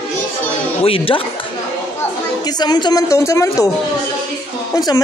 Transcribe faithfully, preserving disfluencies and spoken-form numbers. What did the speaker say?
Uy, duck. Kinsa man, unsa man to? Unsa man to? Unsa man?